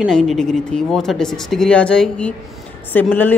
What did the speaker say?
90 degree थी वो 36 degree आ जाएगी। सिमिलरली।